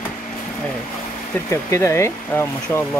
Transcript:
اهي تركب كده اهي، ما شاء الله.